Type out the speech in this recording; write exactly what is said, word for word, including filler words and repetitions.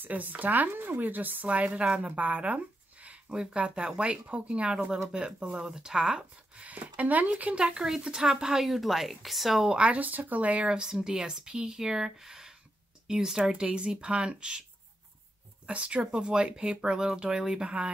Is done. We just slide it on the bottom. We've got that white poking out a little bit below the top. And then you can decorate the top how you'd like. So I just took a layer of some D S P here, used our daisy punch, a strip of white paper, a little doily behind.